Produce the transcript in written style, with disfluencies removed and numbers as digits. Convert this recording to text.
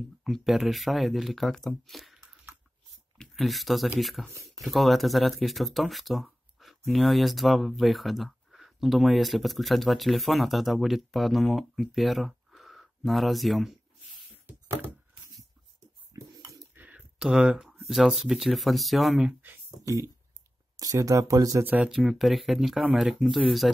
Ампер решает или как там. Или что за фишка. Прикол этой зарядки еще в том, что у нее есть два выхода. Ну, думаю, если подключать два телефона, тогда будет по одному амперу на разъем. То взял себе телефон Xiaomi и всегда пользуется этими переходниками. Рекомендую взять.